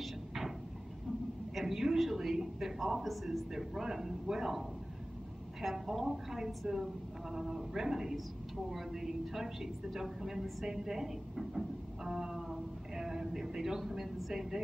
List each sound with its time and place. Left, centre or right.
1.5 s speech: centre